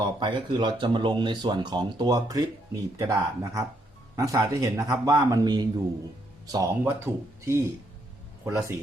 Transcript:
ต่อไปก็คือเราจะมาลงในส่วนของตัวคลิปหนีบกระดาษนะครับ นักศึกษาจะเห็นนะครับว่ามันมีอยู่ 2 วัตถุที่ คนละสี